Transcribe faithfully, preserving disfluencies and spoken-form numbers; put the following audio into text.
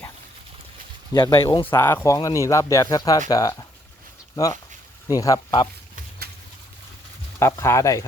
อยากได้องศาของอันนี้รับแดดคักๆกะ เนาะ นี่ครับ ปรับ ปรับขาได้ครับ